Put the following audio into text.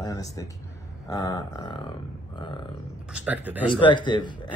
Perspective.